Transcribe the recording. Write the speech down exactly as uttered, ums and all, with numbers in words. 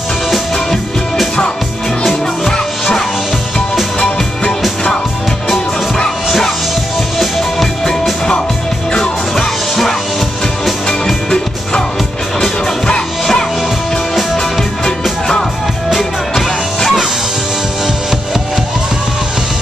You've been caught in a rat trap. You've been caught in a rat trap. You've been caught in a rat trap. You've been caught in a rat trap. You've been caught in a rat trap.